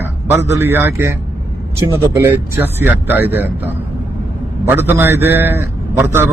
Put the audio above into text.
ಭಾರತದಲ್ಲಿ ಯಾಕೆ ಚಿನ್ನದ ಬೆಲೆ ಜಾಸ್ತಿ ಆಗ್ತಾ ಇದೆ ಅಂತ. ಬಡತನ ಇದೆ, ಬರ್ತಾ.